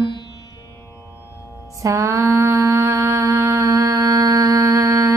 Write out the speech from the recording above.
सा.